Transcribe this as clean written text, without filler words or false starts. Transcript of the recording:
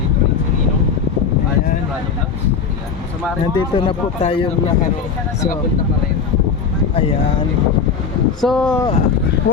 Ayan. Nandito na po tayong lahat. So, ayan. So,